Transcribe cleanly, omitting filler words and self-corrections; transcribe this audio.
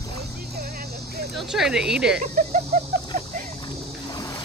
Still trying to eat it.